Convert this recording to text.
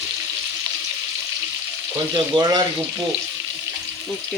కొంచెం గోళానికి ఉప్పు. ఓకే.